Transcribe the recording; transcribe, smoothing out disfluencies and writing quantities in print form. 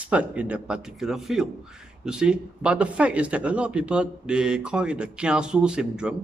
Expert in that particular field. You see, but the fact is that a lot of people, they call it the Kiasu syndrome.